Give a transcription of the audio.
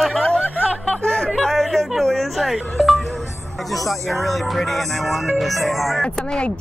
I have no clue what you're saying. I just thought you were really pretty and I wanted to say hi. It's something I